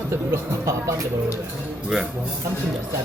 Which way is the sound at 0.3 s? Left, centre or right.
Right.